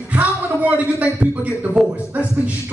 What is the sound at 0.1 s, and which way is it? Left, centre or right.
Speech, right.